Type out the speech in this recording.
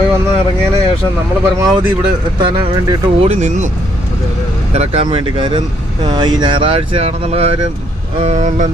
വന്ന് ഇറങ്ങിയതിന് ശേഷം നമ്മൾ പരമാവധി ഇവിടെ എത്താൻ വേണ്ടിയിട്ട് ഓടി നിന്നു ഇറക്കാൻ വേണ്ടി. കാര്യം ഈ ഞായറാഴ്ചയാണെന്നുള്ള കാര്യം ഉള്ള.